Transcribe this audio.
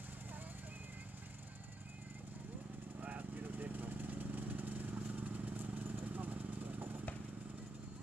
A já ti všechno.